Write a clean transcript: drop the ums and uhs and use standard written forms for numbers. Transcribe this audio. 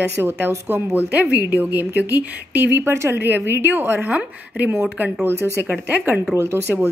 जैसे होता है, उसको हम बोलते हैं वीडियो गेम, क्योंकि टीवी पर चल रही है वीडियो और हम रिमोट कंट्रोल से उसे करते हैं कंट्रोल, तो उसे बोलते।